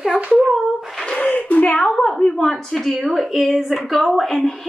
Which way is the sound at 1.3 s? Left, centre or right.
Left.